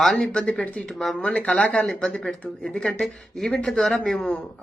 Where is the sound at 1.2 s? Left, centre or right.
Left.